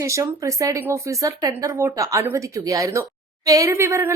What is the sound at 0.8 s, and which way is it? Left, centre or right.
Speech, right.